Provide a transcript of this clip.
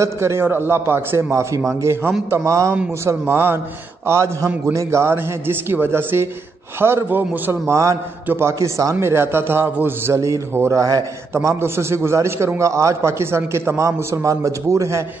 करें और अल्लाह पाक से माफ़ी मांगे। हम तमाम मुसलमान आज हम गुनहगार हैं, जिसकी वजह से हर वो मुसलमान जो पाकिस्तान में रहता था वो जलील हो रहा है। तमाम दोस्तों से गुजारिश करूंगा, आज पाकिस्तान के तमाम मुसलमान मजबूर हैं।